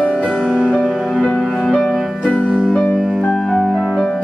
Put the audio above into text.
(no speech)